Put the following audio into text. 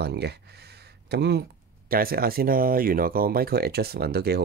嘅。咁解釋下先啦，原來個 micro adjustment 都幾好。